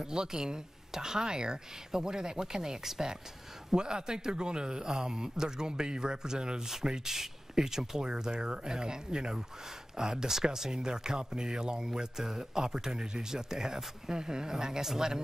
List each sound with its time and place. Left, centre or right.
0.0 s speech: right
2.8 s speech: centre
3.7 s speech: right